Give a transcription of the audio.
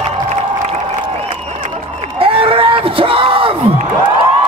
ערב טוב!